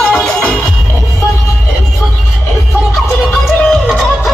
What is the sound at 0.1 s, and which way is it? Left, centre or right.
Music, centre.